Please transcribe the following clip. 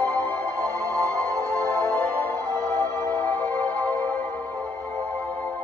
(no speech)